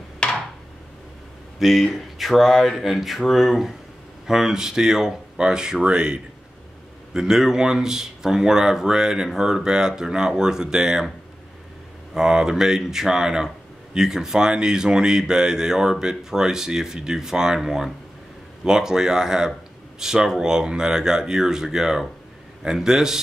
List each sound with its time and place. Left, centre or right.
0.2 s a sound: centre
1.6 s speech: centre; by 6.2 s right
7.2 s speech: centre
12.1 s speech: centre